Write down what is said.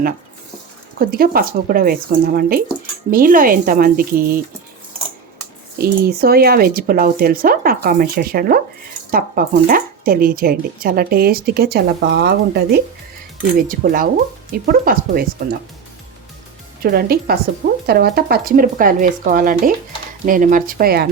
కొద్దిగా పసుపు కూడా వేసుకుందామండి. మీలో ఎంతమందికి ఈ సోయా వెజ్ పులావ్ తెలుసో నా కామెంట్ సెక్షన్లో తప్పకుండా తెలియచేయండి. చాలా టేస్టీగా చాలా బాగుంటుంది ఈ వెజ్ పులావు. ఇప్పుడు పసుపు వేసుకుందాం. చూడండి, పసుపు తర్వాత పచ్చిమిరపకాయలు వేసుకోవాలండి. నేను మర్చిపోయాను.